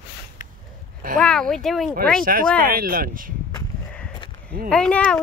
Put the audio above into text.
Wow, we're doing great work. Satisfying lunch. Oh no.